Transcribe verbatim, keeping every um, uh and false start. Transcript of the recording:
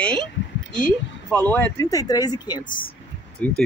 E o valor é trinta e três mil e quinhentos. trinta.